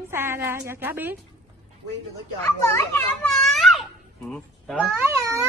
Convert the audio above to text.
Xa ra cho cá biết. Quyên đừng có chờ. Ừ, đó.